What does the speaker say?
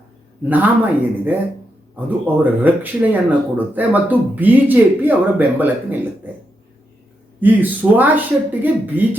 ನಾಮ ಏನಿದೆ ಅದು ಅವರ ರಕ್ಷಣೆಯನ್ನು ಕೊಡುತ್ತೆ ಮತ್ತು BJP ಅವರ ಬೆಂಬಲಕ್ಕೆ ನಿಲ್ಲುತ್ತೆ. ಈ ಸುಹಾಸ್ ಶೆಟ್ಟಿಗೆ BJP.